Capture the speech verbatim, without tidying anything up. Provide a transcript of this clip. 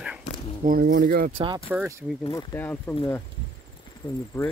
Want to want to go up top first? We can look down from the from the bridge.